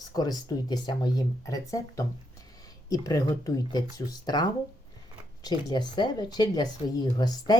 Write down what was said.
Скористуйтеся моїм рецептом і приготуйте цю страву чи для себе, чи для своїх гостей.